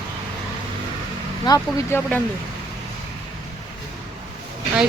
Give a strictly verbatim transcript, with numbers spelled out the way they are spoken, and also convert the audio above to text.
ના પૂગી ગયો આપણે અંદર. અહીં.